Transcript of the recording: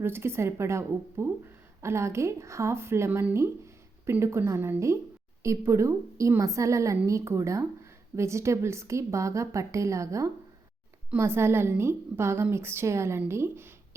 రుచికి సరిపడా ఉప్పు, అలాగే హాఫ్ లెమన్ని పిండుకున్నానండి. ఇప్పుడు ఈ మసాలాలన్నీ కూడా వెజిటేబుల్స్కి బాగా పట్టేలాగా మసాలాల్ని బాగా మిక్స్ చేయాలండి.